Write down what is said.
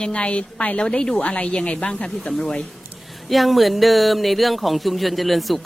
ยังไงไปแล้วได้ดูอะไรยังไงบ้างคะพี่สำรวย ยังเหมือนเดิมในเรื่องของชุมชนเจริญสุข